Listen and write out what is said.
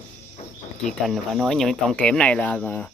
Chỉ cần phải nói những con kẽm này là.